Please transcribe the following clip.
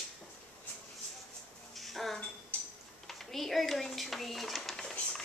We are going to read.